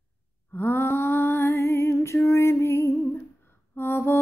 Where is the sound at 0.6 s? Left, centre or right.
Left.